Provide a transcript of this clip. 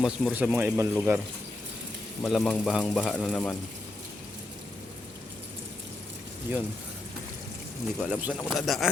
Mas more sa mga ibang lugar. Malamang bahang-baha na naman. Yun. Hindi ko alam saan ako dadaan.